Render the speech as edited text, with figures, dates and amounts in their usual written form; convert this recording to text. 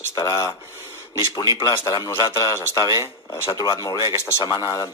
Estarà disponible, estarà amb nosaltres, està bé, s'ha trobat molt bé aquesta setmana.